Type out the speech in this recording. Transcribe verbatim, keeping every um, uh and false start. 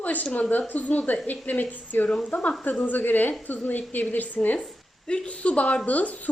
Bu aşamada tuzunu da eklemek istiyorum. Damak tadınıza göre tuzunu ekleyebilirsiniz. üç su bardağı su.